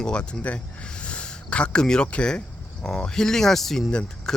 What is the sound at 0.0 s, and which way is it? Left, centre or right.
Speech, centre.